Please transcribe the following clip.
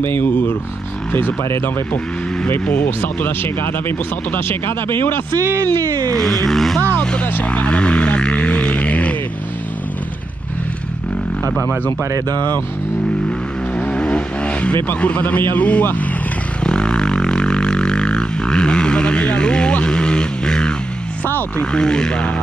Ben-Hur. Fez o paredão, vem pro salto da chegada, vem pro salto da chegada, Ben-Hur Assini! Salto da chegada, Ben-Hur Assini! Vai para mais um paredão. Vem pra curva da meia-lua. Na curva da meia-lua. Salto em curva.